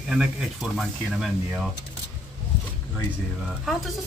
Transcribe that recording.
Ennek egyformán kéne mennie a izével. Hát ez.